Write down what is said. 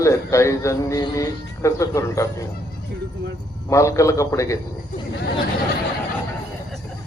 काही जणांनी मी खर्च करून टाकले, मालकाला कपडे घेतले.